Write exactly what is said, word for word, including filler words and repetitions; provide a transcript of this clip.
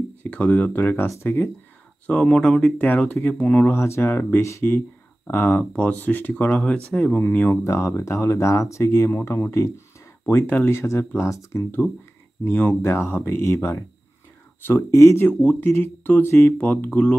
শিক্ষা অধিদপ্তরের কাছ থেকে। সো মোটামুটি তেরো থেকে পনেরো হাজার বেশি পদ সৃষ্টি করা হয়েছে এবং নিয়োগ দেওয়া হবে। তাহলে দাঁড়াচ্ছে গিয়ে মোটামুটি পঁয়তাল্লিশ হাজার প্লাস কিন্তু নিয়োগ দেওয়া হবে এইবারে। সো এই যে অতিরিক্ত যেই পদগুলো।